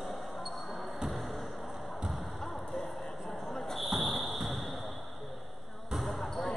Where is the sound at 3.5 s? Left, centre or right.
Centre.